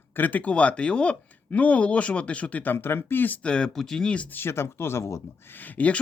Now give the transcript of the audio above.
Критикувати його, ну, оголошувати, що ти там трампіст, путініст, ще там хто завгодно. І якщо